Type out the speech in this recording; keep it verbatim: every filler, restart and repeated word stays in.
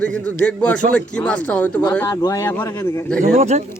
কিন্তু দেখবো আসলে কি মাছটা হতে পারে। দেখেন।